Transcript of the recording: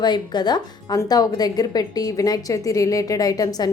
Vibe కదా, అంతా ఒక దగ్గర పెట్టి వినాయక చవితి రిలేటెడ్ ఐటమ్స్.